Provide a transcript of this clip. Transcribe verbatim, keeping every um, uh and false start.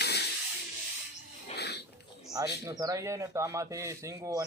આ રીતનું સરાઈ જાય ને તો આમાંથી શીંગું.